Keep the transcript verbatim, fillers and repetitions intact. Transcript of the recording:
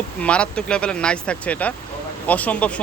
মারাত্মক লেভেলের নাইস থাকছে এটা, অসম্ভব।